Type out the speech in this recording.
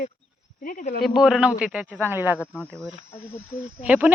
ते बोर नव्हते त्याचे, चांगले लागत नव्हते बोर. हे पण.